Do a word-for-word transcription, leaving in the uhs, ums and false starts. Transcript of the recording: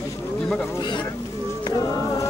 Di ma ka ro.